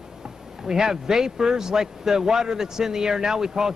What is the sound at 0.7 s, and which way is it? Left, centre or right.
A man's voice, centre.